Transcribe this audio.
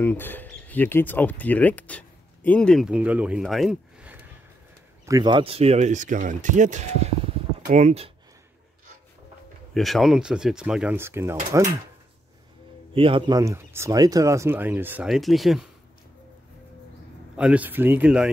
Und hier geht's auch direkt in den Bungalow hinein. Privatsphäre ist garantiert. Und wir schauen uns das jetzt mal ganz genau an. Hier hat man zwei Terrassen, eine seitliche. Alles pflegeleicht.